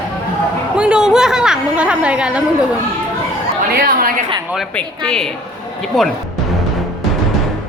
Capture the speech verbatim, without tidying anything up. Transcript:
มึงดูเพื่อนข้างหลังมึงเขาทำอะไรกันแล้วมึงดูมึง ตอนนี้เรากำลังจะแข่งโอลิมปิกที่ญี่ปุ่น